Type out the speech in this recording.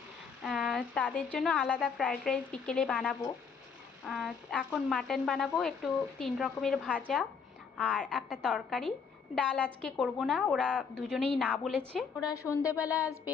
তাদের জন্য আলাদা ফ্রায়েড রাইস বিকেলে বানাবো। এখন মাটন বানাবো, একটু 3 রকমের ভাজা আর একটা তরকারি। ডাল আজকে করব না, ওরা দুজনেই না বলেছে। ওরা সন্ধেবেলা আসবে।